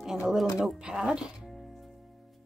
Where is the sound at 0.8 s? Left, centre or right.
Centre.